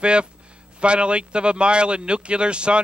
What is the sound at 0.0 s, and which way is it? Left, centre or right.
A man's voice, right.